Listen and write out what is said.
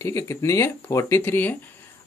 ठीक है, कितनी है? 43 है।